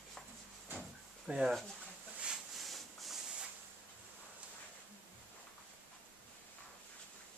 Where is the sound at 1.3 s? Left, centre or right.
Centre.